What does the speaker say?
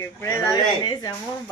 Pura la ine siamo.